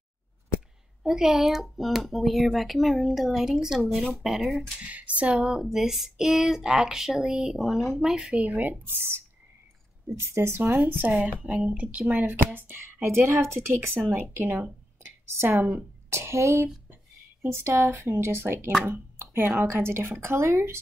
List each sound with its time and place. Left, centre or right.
1.0 s speech: centre
4.8 s speech: right; by 8.4 s centre
8.4 s a woman's voice: right
15.0 s a sound: right
15.5 s a woman's voice: right
16.1 s speech: right